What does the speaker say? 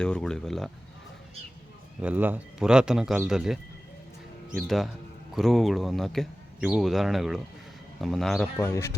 ದೇವರುಗಳು ಇವೆಲ್ಲ. ಇವೆಲ್ಲ ಪುರಾತನ ಕಾಲದಲ್ಲಿ ಇದ್ದ ಕುರುಹುಗಳು ಅನ್ನೋಕ್ಕೆ ಇವು ಉದಾಹರಣೆಗಳು. ನಮ್ಮ ನಾರಪ್ಪ ಎಷ್ಟು.